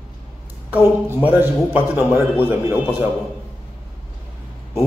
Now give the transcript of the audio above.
Quand vous, mariage, vous partez dans le mariage de vos amis, là, vous pensez à quoi?